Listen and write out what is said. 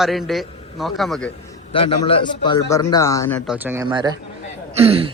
പറയുന്നുണ്ട്, നോക്കാം നമുക്ക്. ഇതാണ് നമ്മളെ സ്പൾബറിന്റെ ആന കേട്ടോ ചങ്ങന്മാരെ.